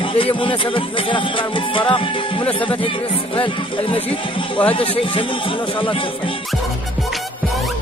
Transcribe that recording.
اللي هي مناسبة المسيرة الخضراء المظفره، مناسبة عيد الاستقلال المجيد، وهذا شيء جميل، نتمنى ان شاء الله التوفيق.